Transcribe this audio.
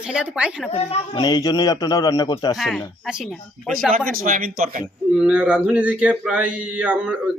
ছেলে তো পায়খানা করে। মানে এই জন্যই আপনারাও রান্না করতে আসছেন না? আসি না। ওই বেশিরভাগ দিন সয়াবিন তরকারি। রাঁধুনিদিকে প্রায় আমরা।